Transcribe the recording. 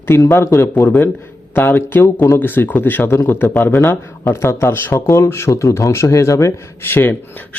তিনবার করে পড়বেন, তার কেউ কোনো কিছুই ক্ষতি সাধন করতে পারবে না, অর্থাৎ তার সকল শত্রু ধ্বংস হয়ে যাবে। সে